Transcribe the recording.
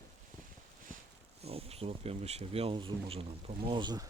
O, złapiemy się wiązu, może nam pomoże.